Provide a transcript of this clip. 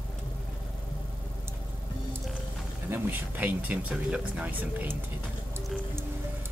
And then we should paint him so he looks nice and painted.